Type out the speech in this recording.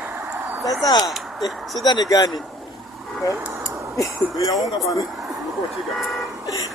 Sasa shida ni gani? Bei ya unga bwana imekuwa shida.